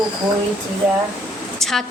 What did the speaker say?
খই, চিড়া।